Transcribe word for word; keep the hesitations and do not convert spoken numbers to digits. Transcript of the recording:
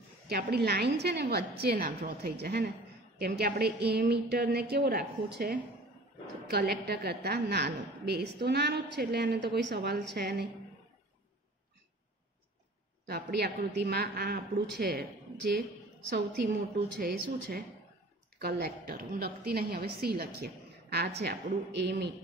કે આપણી લાઈન છે ને વચ્ચે ના ડ્રો થઈ જાય, હે ને? કેમ કે આપણે એમીટરને કેવો રાખવો છે? કલેક્ટર કરતાં નાનો. બેઝ તો નાનો જ છે, એટલે એને તો કોઈ સવાલ છે નહીં. તો આપણી આકૃતિમાં આ આપણું છે, જે સૌથી મોટું છે એ શું છે? કલેક્ટર. હું લખતી નહીં, હવે સી લખીએ. આ છે આપણું એમીટર.